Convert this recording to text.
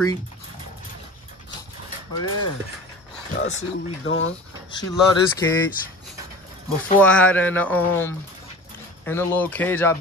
Oh yeah. Y'all see what we doing. She love this cage. Before I had her in the little cage I